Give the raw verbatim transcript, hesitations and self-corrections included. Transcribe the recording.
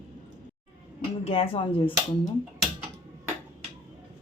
ముందు gas on చేసుకుందాం.